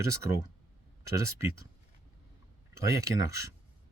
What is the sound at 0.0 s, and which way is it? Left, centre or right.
Speech, centre.